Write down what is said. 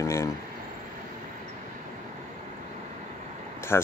And has